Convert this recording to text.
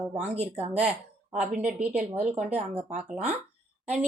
வாங்கியிருக்காங்க அப்படின்ற டீட்டெயில் முதல் கொண்டு அங்கே பார்க்கலாம்.